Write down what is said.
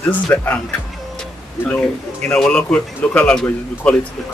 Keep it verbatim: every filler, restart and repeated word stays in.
This is the ankh. You know, in our local local language, we call it the.